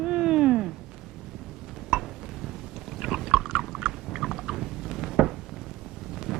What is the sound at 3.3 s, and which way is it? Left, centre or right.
Chewing, centre.